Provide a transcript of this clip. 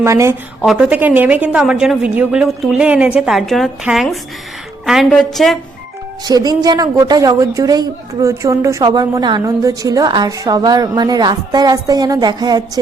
মানে অটো থেকে নেমে কিন্তু আমার জন্য ভিডিওগুলো তুলে এনেছে, তার জন্য thanks. And হচ্ছে সেদিন যেন গোটা জগৎ জুড়েই প্রচণ্ড সবার মনে আনন্দ ছিল, আর সবার মানে রাস্তায় রাস্তায় যেন দেখা যাচ্ছে।